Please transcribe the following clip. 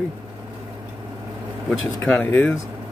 Which is kind of is.